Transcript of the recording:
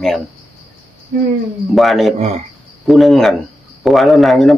แม่น บาดนี้ ผู้หนึ่งหั่น เพราะว่าลาวนั่งอยู่นำ